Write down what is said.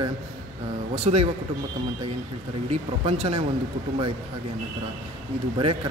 ವಸುದೈವ ಕುಟುಂಬಕಂ ಅಂತ ಏನು ಹೇಳ್ತಾರೆ, ಇಡೀ ಪ್ರಪಂಚನೇ ಒಂದು ಕುಟುಂಬ ಇದ್ದ ಹಾಗೆ ಅನ್ನೋ ಥರ. ಇದು ಬರೇ.